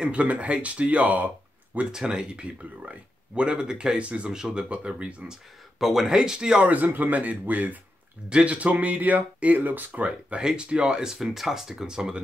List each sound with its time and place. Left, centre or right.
0.0 s speech: right
1.9 s speech: centre
4.3 s speech: centre
5.8 s speech: centre
6.7 s speech: right
10.3 s speech: centre
11.2 s speech: centre